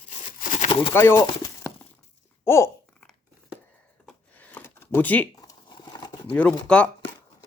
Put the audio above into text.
뭘까요? 오! 뭐지? 한번 열어볼까?